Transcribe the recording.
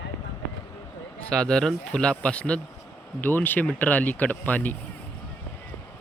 साधारण पुलापासनं 200 मीटर अलीकडं पाणी.